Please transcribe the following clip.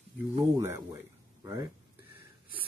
You roll that way, right?